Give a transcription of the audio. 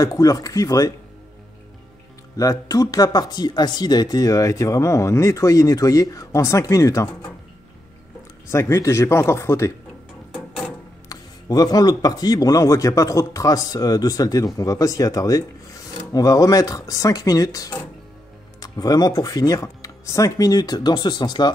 La couleur cuivrée. Là, toute la partie acide a été vraiment nettoyée, nettoyée en 5 minutes. Hein. 5 minutes et j'ai pas encore frotté. On va prendre l'autre partie. Bon, là, on voit qu'il n'y a pas trop de traces de saleté, donc on va pas s'y attarder. On va remettre 5 minutes, vraiment pour finir. 5 minutes dans ce sens-là.